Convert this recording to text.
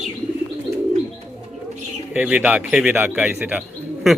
Heavy ডাক, heavy ডাক guys এটা।